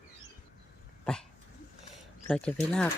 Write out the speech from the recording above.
ไป เราจะไปลาก